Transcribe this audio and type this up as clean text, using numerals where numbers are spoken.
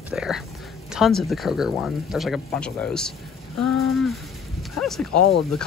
There. Tons of the Kroger one. There's like a bunch of those. That's like all of the